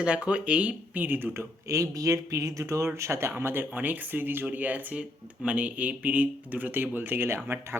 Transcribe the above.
দেখো এই পিঁড়ি দুটো, এই বিয়ের পিঁড়ি দুটোর সাথে আমাদের অনেক স্মৃতি জড়িয়ে আছে। মানে এই পিঁড়ি দুটোতেই বলতে গেলে আমার।